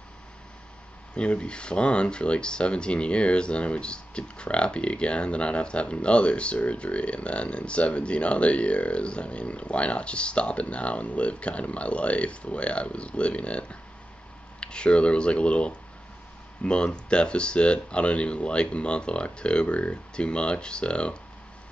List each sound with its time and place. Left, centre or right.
1.1 s speech: left